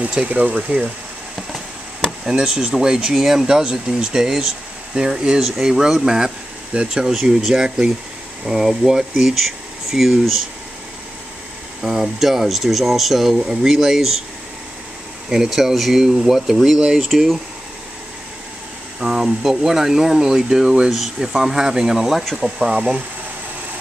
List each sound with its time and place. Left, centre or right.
0.2 s speech: right
2.2 s speech: centre
11.8 s speech: centre
15.2 s speech: centre
18.9 s speech: centre
20.9 s speech: centre
22.2 s speech: centre
22.6 s speech: centre